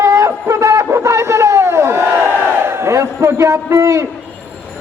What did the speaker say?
অস্ত্র তারা কোথায় পেল? অস্ত্র কি আপনি?